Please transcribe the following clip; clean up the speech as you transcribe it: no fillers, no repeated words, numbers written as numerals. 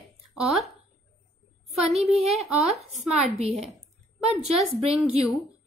और फनी भी है और स्मार्ट भी है। But just bring you.